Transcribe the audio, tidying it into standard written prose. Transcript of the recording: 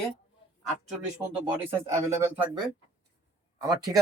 48 পর্যন্ত body size available থাকবে। আমার ঠিকানা।